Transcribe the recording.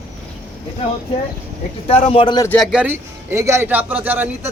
এটা হচ্ছে একটি 13 মডেলের জ্যাক গাড়ি। এই গাড়িটা আপনারা যারা নিতে